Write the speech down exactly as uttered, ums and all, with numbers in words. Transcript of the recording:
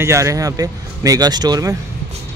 जा रहे हैं यहाँ पे मेगा स्टोर में।